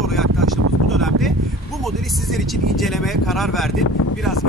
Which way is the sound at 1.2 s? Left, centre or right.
Centre.